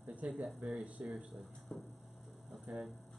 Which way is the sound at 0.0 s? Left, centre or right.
Right.